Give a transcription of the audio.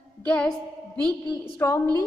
Gets weak, strongly.